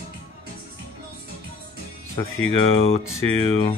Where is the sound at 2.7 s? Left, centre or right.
Centre.